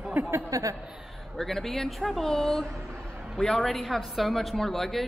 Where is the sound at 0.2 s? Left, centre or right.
Right.